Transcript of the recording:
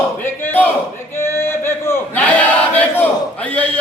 ಬೇಕೇ ಬೇಕೇ ಬೇಕು. ನ್ಯಾಯ ಬೇಕು. ಅಯ್ಯಯ್ಯೋ.